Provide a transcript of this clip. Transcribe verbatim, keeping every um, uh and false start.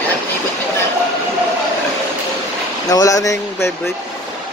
Nawala na yung vibrate.